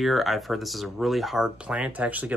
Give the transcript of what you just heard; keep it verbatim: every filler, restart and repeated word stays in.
Here, I've heard this is a really hard plant to actually get.